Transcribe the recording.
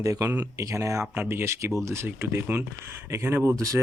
দেখুন, এখানে আপনার বিকাশ কি বলতেছে একটু দেখুন। এখানে বলতেছে।